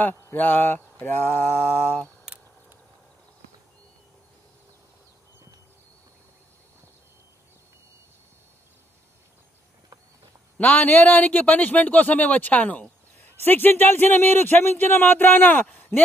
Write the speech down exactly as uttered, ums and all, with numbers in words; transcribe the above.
రా రా. నా నేరానికి పనిష్మెంట్ కోసమే వచ్చాను. శిక్షించాల్సిన మీరు క్షమించిన మాత్రాన.